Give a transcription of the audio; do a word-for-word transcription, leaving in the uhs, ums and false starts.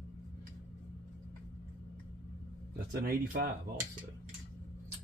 That's an eighty-five also.